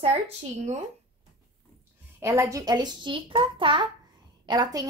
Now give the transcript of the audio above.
Certinho. Ela estica, tá? Ela tem